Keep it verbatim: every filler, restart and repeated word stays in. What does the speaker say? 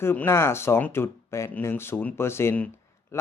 คืบหน้า สองจุดแปดหนึ่งศูนย์เปอร์เซ็นต์